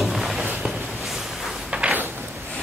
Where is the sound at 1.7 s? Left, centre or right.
Centre.